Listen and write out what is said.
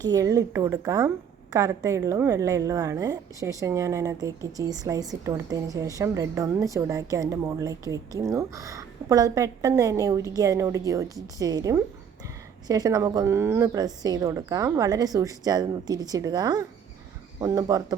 എള്ളിട്ട് കൊടുക്കാം. കറുത്ത എള്ളും വെള്ള എള്ളുമാണ്. ശേഷം ഞാൻ അതിനകത്തേക്ക് ചീസ് സ്ലൈസ് ഇട്ട് കൊടുത്തതിന് ശേഷം ബ്രെഡ് ഒന്ന് ചൂടാക്കി അതിന്റെ മുകളിലേക്ക് വെക്കുന്നു. അപ്പോൾ അത് പെട്ടെന്ന് തന്നെ ഉരുകി അതിനോട് യോജിച്ച് ചേരും. ശേഷം നമുക്കൊന്ന് പ്രസ് ചെയ്ത് കൊടുക്കാം. വളരെ സൂക്ഷിച്ച് അത് തിരിച്ചിടുക, ഒന്നും പുറത്ത്.